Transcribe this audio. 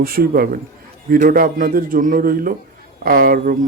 অবশ্যই পাবেন। ভিডিওটা আপনাদের জন্য রইল। আর।